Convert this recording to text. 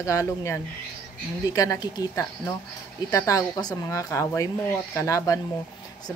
Tagalog niyan. Hindi ka nakikita, no? Itatago ka sa mga kaaway mo at kalaban mo. Sa